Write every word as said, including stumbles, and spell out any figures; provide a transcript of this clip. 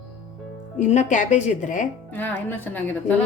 ಇನ್ನು ಕ್ಯಾಬೇಜ್ ಇದ್ದರೆ ಹಾಂ, ಇನ್ನೂ ಚೆನ್ನಾಗಿರುತ್ತಲ್ಲ.